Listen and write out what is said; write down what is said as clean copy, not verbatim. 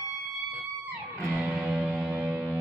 (no speech)